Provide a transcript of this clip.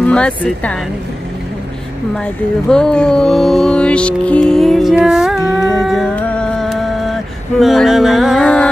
मस्तानी मदहोश किए जा।